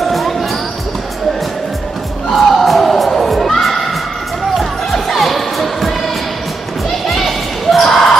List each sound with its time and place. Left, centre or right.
0.0 s music: centre
2.3 s a sound: centre
4.6 s music: centre
7.1 s basketball bounce: centre